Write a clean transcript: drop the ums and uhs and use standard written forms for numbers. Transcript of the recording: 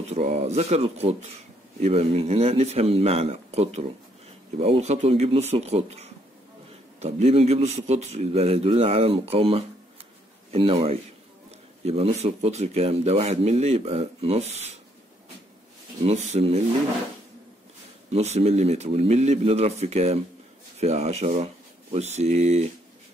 قطرة. ذكر القطر، يبقى من هنا نفهم المعنى قطرة. يبقى أول خطوة نجيب نص القطر. طب ليه بنجيب نص القطر؟ يبقى هيدلنا على المقاومة النوعية. يبقى نص القطر كام؟ ده 1 ملي، يبقى نص ملي، نص ملي متر، والملي بنضرب في كام؟ في 10 أس إيه؟